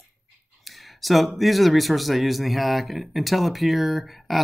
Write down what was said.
So these are the resources I use in the hack: IntelePeer,